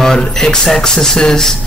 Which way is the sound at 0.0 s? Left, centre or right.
Centre.